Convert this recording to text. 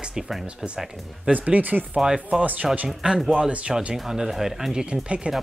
60 frames per second. There's Bluetooth 5, fast charging and wireless charging under the hood, and you can pick it up